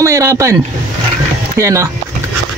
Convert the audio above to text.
Mahirapan. Yan o.